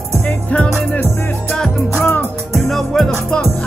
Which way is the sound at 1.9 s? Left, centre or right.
Left.